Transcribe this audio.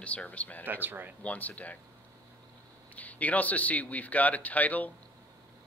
Service Manager. That's right. Once a day. You can also see we've got a title.